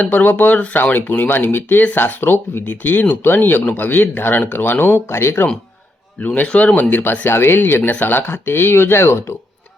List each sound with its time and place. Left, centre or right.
0.0 s speech: left
5.0 s speech: left
6.2 s speech: left
6.5 s speech: left
6.9 s speech: left
7.9 s speech: left